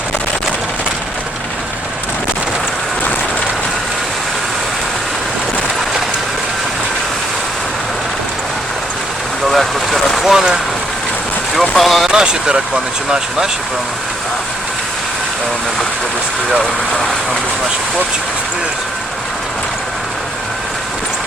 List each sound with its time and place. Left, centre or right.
9.5 s vehicle: centre
10.2 s rain on surface: centre
11.7 s vehicle: centre
12.1 s speech: right